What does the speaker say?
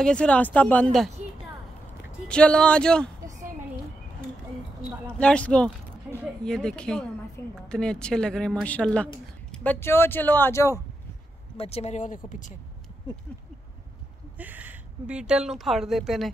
आगे से रास्ता बंद है। चलो आ जाओ, let's go. ये देखें, कितने अच्छे लग रहे हैं माशाल्लाह। बच्चों, चलो आ जाओ। बच्चे मेरे, वो देखो पीछे बीटल ਨੂੰ ਫੜਦੇ ਪਏ ਨੇ।